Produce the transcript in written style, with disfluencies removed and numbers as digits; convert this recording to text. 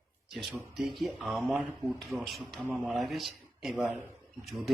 যে সত্যিই কি আমার পুত্র অশ্বত্থামা মারা গেছে? এবার যদি